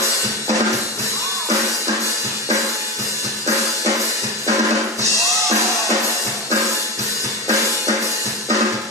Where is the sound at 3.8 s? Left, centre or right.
Right.